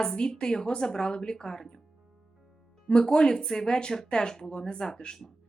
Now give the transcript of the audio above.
А звідти його забрали в лікарню. Миколі в цей вечір теж було незатишно.